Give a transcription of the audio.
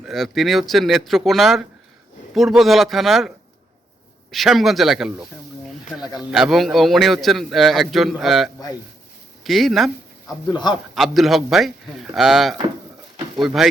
তিনি হচ্ছেন নেত্রকোনার পূর্বধলা থানার শ্যামগঞ্জ এলাকার লোক এবং উনি হচ্ছেন একজন ভাই। কি নাম? আব্দুল হক। আব্দুল হক ভাই। ওই ভাই।